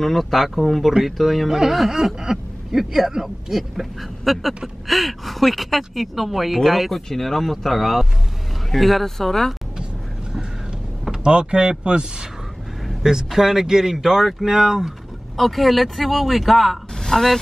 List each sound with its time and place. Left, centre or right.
0.0 s speech: centre
4.2 s speech: centre
7.5 s speech: centre
11.2 s speech: right
13.3 s speech: centre
15.3 s a woman's voice: centre